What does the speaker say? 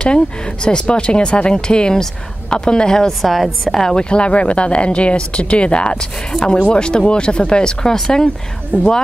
So spotting is having teams up on the hillsides. We collaborate with other NGOs to do that, and we watch the water for boats crossing.